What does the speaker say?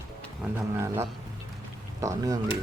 มันทำงานรับ ต่อเนื่องดี